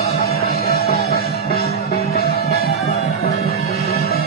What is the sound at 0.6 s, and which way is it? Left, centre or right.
Music, left.